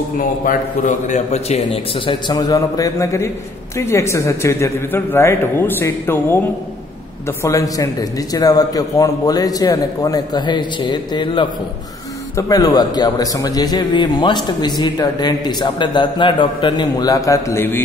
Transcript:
બુકનો પાઠ પૂરો કર્યા પછી એની એક્સરસાઇઝ સમજવાનો પ્રયત્ન કરીએ. ત્રીજી એક્સરસાઇઝ છે, વિદ્યાર્થી મિત્રો, Write who said to whom the following sentence. નીચેના વાક્યો કોણ બોલે છે અને કોને કહે છે તે લખો. તો પહેલું વાક્ય આપણે સમજીએ છીએ, We must visit a dentist. આપણે દાંતના ડોક્ટરની મુલાકાત લેવી.